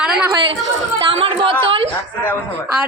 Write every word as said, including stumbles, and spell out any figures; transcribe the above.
না হয়ে তামার বোতল আর।